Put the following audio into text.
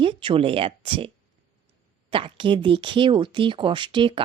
চলে যাচ্ছে। তাকে দেখে অতি কষ্টে।